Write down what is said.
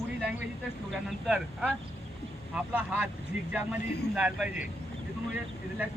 पुरी language इथंच ठेवल्यानंतर हा आपला हात झिगझॅग मध्ये इथून जायला पाहिजे. इथून रिलॅक्स.